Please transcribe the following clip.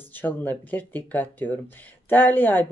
Çalınabilir. Dikkat diyorum. Değerli yay.